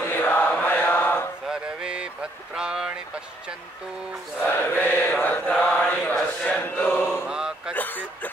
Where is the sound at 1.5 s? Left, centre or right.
Centre.